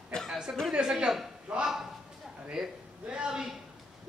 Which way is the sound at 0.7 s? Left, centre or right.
Centre.